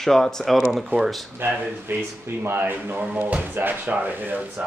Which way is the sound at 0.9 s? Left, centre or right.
Right.